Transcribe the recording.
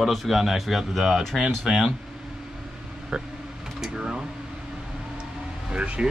What else we got next? We got the Transfan. Take her on. There she